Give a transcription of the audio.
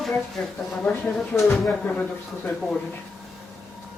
Brać resztę. Właśnie zacząłem najpierw, żeby to wszystko sobie położyć.